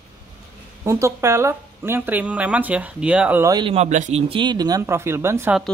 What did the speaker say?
Untuk pelek ini yang trim Le Mans ya, dia alloy 15 inci dengan profil ban 1